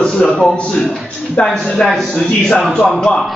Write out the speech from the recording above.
式的公式，但是在实际上的状况。